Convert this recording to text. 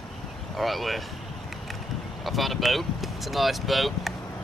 All right, I found a boat. It's a nice boat.